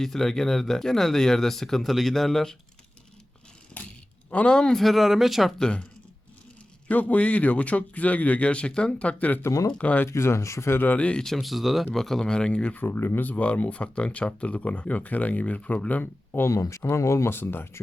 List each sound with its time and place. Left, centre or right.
0.0 s speech: centre
4.3 s speech: left
4.5 s speech: centre
4.8 s speech: centre
6.8 s speech: left
10.2 s speech: left
10.8 s speech: left
11.3 s speech: centre
12.2 s speech: left
12.7 s speech: left
13.2 s speech: left
16.3 s speech: left